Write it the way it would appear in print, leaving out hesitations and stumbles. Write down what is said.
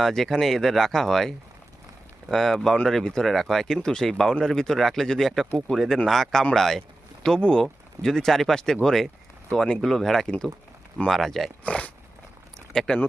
যেখানে এদের রাখা হয় বাউন্ডারির ভিতরে রাখা হয়, কিন্তু সেই বাউন্ডারির ভিতরে রাখলে যদি একটা কুকুর এদের না কামড়ায়, তবুও যদি চারিপাশ থেকে ঘোরে, তো অনেকগুলো ভেড়া কিন্তু মারা যায়। একটা।